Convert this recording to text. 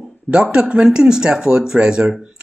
Dr. Quentin Stafford Fraser.